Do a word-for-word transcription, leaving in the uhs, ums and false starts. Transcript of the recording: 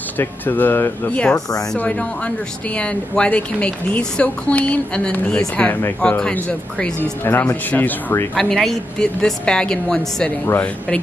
Stick to the, the pork rinds. yes, So I don't understand why they can make these so clean and then and these have all those. kinds of crazy, And I'm a cheese freak. I mean, I eat th this bag in one sitting. Right. But I